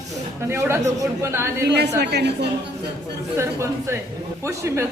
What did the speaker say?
आणि एवढा दगड पण आलेला होता. विलास वाटाणे कोण? सरपंच आहे पश्चिमेचा.